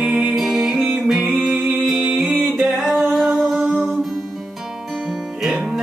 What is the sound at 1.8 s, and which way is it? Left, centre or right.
A capella, centre.